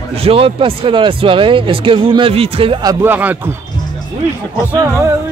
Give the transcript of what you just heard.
Je repasserai dans la soirée. Est-ce que vous m'inviterez à boire un coup? Oui, pourquoi pas.